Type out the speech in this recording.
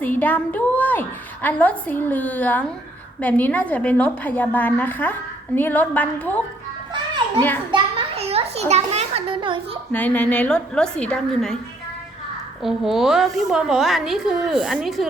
สีดำด้วย อันรถสีเหลือง แบบนี้น่าจะเป็นรถพยาบาลนะคะ อันนี้รถบรรทุก เนี่ย สีดำมาให้รถสีดำมาขอดูหน่อยสิ ไหนไหนไหนรถสีดำอยู่ไหน โอ้โห พี่บัวบอกว่าอันนี้คือ